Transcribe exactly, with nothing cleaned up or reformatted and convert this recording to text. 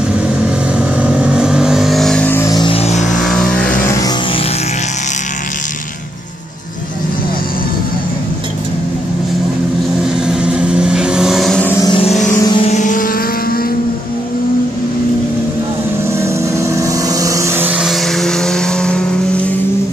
(no speech)